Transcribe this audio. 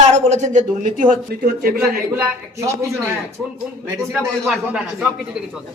আরো বলেছেন যে দুর্নীতি হচ্ছে। এগুলা কোন কোনটা বলবো আর কোনটা না, সব কিছু থেকে চলছে।